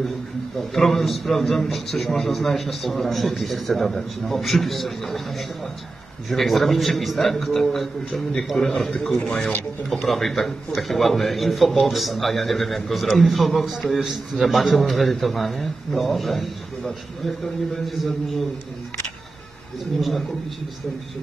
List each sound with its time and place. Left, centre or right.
0.6 s a man's voice: centre
6.3 s a man's voice: centre
9.0 s a man's voice: centre
18.0 s a man's voice: centre
20.0 s a man's voice: centre